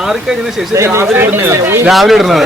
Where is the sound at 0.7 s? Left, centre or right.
Right.